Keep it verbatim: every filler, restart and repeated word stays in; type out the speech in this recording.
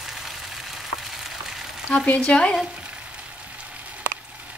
Hope you enjoy it.